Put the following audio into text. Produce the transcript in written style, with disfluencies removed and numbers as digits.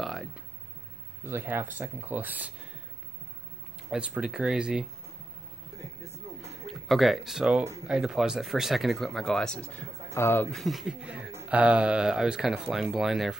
God. It was like half a second close. That's pretty crazy. Okay, so I had to pause that for a second to clip my glasses. I was kind of flying blind there.